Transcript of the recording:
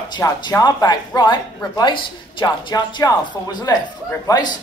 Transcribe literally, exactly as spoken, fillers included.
Cha cha, back right, replace. Cha cha cha, forwards left, replace.